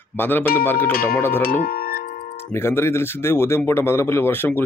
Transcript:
మదనపల్లి మార్కెట్లో టమాటా ధరలు మీకు అందరికీ తెలిసిందే. ఉదయం పూట మదనపల్లి వర్షం.